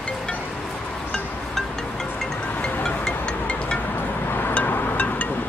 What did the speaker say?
(no speech)